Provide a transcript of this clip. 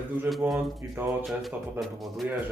Duży błąd i to często potem powoduje, że